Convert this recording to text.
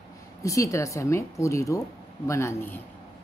इसी तरह से हमें पूरी रो बनानी है।